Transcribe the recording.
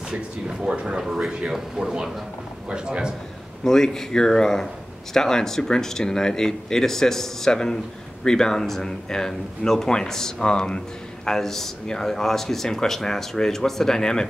16-4 turnover ratio, 4-1. Questions, guys? Malik, your stat line's super interesting tonight. Eight assists, 7 rebounds, and no points. As you know, I'll ask you the same question I asked Ridge. What's the dynamic